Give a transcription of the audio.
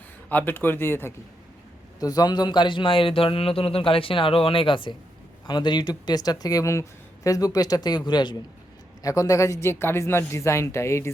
Update করে দিয়ে থাকি। তো জমজম কারিজমা এই ধরনের নতুন নতুন কালেকশন আরও অনেক আছে, আমাদের ইউটিউব পেজটার থেকে এবং ফেসবুক পেজটার থেকে ঘুরে আসবেন। এখন দেখা যাচ্ছে যে কারিজমার ডিজাইনটা, এই।